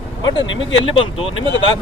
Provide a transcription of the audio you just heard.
But ನಿಮಗೆ ಎಲ್ಲಿ ಬಂತು? ನಿಮಗೆ.